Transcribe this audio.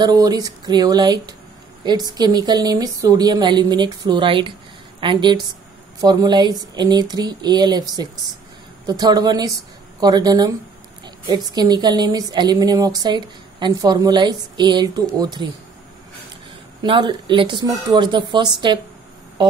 Ore is cryolite. Its chemical name is sodium aluminate fluoride and its formula is Na3AlF6. The third one is corundum. Its chemical name is aluminum oxide and formula is Al2O3. Now let us move towards the first step.